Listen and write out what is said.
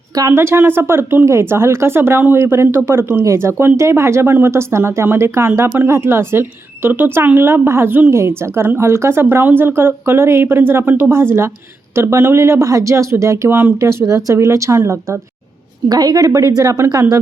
कांदा छान असा परतून घ्यायचा, हलकासा ब्राऊन होईपर्यंत तो परतून घ्यायचा. कोणत्याही भाज्या बनवत असताना त्यामध्ये कांदा आपण घातला असेल तर तो चांगला भाजून घ्यायचा, कारण हलकासा ब्राऊन जर कलर येईपर्यंत जर आपण तो भाजला तर बनवलेल्या भाज्या असू द्या किंवा आमटी असू द्या, चवीला छान लागतात. घाई गडबडीत जर आपण कांदा